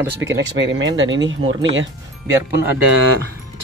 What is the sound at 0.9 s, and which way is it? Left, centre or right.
Speech, right.